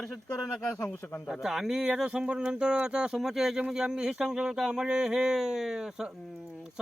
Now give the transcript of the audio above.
शेतकऱ्यांना काय सांगू शकाल दादा? आता आम्ही याच्या समोर नंतर आता समोरच्या याच्यामध्ये आम्ही हेच सांगू शकतो का आम्हाला हे.